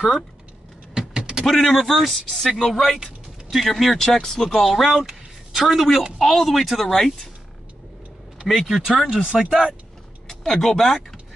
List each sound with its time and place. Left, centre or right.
0.9 s power windows: centre
1.4 s speech: centre
4.6 s speech: centre
8.5 s speech: centre
8.8 s speech: centre
10.2 s speech: centre